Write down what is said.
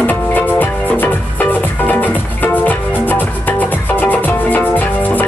(no speech)